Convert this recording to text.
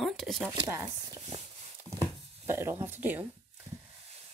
It's not the best, but it'll have to do.